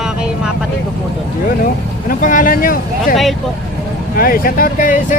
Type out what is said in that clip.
Kay mga kapatid ko po doon. Yun, oh. Anong pangalan nyo? Sir? Rafael po. Ay, shout out kay Sir.